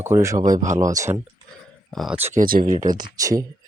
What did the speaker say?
করি সবাই ভালো আছেন। আজকে যে ভিডিওটা দিচ্ছি,